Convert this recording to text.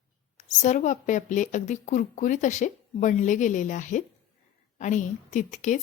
सर्व आप्पे आपले अगदी कुरकुरीत असे बनले गेलेले आहेत आणि तितकेच.